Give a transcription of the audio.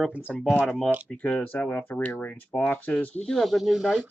Open from bottom up because that way I have to rearrange boxes. We do have the new knife.